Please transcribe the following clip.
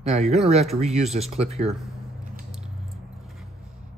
Now you're going to have to reuse this clip here.